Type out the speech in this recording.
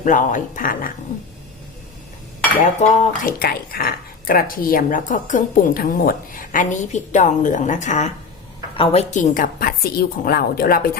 ร้อยผ่าหลัง แล้วก็ไข่ไก่ค่ะ กระเทียมแล้วก็เครื่องปรุงทั้งหมด อันนี้พริกดองเหลืองนะคะ เอาไว้กินกับผัดซีอิ๊วของเรา เดี๋ยวเราไป